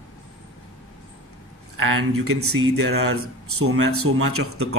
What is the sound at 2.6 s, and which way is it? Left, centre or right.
Speech, right.